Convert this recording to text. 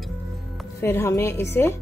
फिर हमें इसे